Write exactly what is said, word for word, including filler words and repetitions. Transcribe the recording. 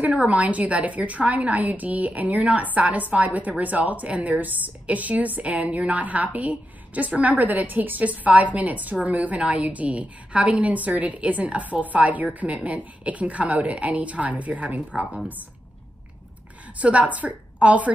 Going to remind you that if you're trying an I U D and you're not satisfied with the result and there's issues and you're not happy, just remember that it takes just five minutes to remove an I U D. Having it inserted isn't a full five-year commitment. It can come out at any time if you're having problems. So that's for all for